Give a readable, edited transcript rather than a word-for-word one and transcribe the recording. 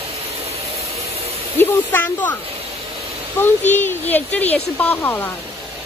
一共3段，风机也这里也是包好了。